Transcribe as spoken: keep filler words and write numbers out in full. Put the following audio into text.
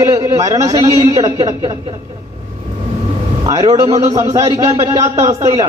മരണശയ്യയിൽ കിടക്കുക, ആരോടും ഒന്നും സംസാരിക്കാൻ പറ്റാത്ത അവസ്ഥയിലാണ്.